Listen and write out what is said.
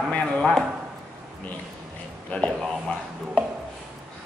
แม่นละ นี่แล้วเดี๋ยวลองมาดู